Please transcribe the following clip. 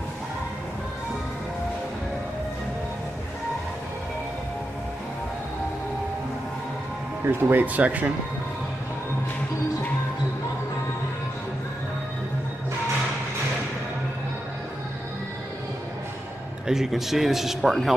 Here's the weight section. As you can see, this is Spartan Health.